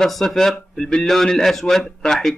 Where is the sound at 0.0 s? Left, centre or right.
Centre.